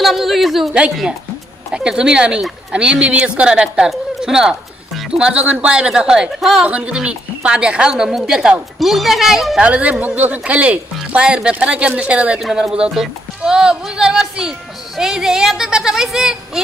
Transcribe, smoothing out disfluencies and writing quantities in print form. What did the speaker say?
না তো কিছু। দেখ না ডাক্তার তুমি না, আমি এমবিবিএস করা ডাক্তার। শোনো, তোমার যখন পায়ে ব্যথা হয় তখন কি তুমি পা দেখাও না মুখ দেখাও? মুখ দেখাই। তাহলে যে মুখ দিয়ে ওষুধ খেলে পায়ের ব্যথাটা কেমনে সেরে যায় তুমি আমার বোঝাও তো। ও বুঝতে পারছি, এই যে এই হাতে ব্যথা পাইছি।